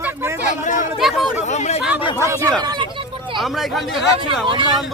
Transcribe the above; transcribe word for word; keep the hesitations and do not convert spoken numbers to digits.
দেখুন, আমরা এখান দিয়ে হাঁটছিলাম, আমরা এখান দিয়ে হাঁটছিলাম, আমরা।